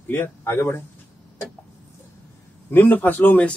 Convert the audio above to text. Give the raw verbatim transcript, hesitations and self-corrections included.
Clear? आगे बढ़े। निम्न फसलों में।